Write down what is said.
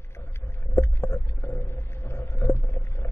(no speech)